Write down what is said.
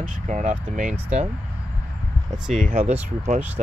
Growing off the main stem. Let's see how this fruit punch